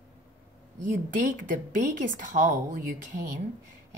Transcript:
You dig the biggest hole you can.